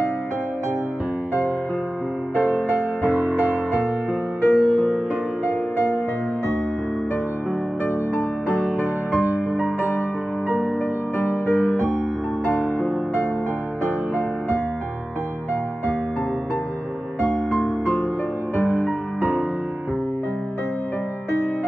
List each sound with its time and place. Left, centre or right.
2.3 s music: right
4.5 s music: centre
9.2 s music: right
12.7 s music: centre
17.5 s music: centre
18.6 s music: right